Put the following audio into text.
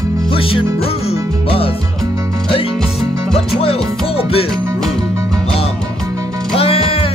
Pushing broom by the 8 by 12 4-bedroom. Mama.